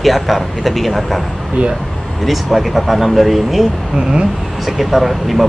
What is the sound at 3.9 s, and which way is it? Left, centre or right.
Speech, right.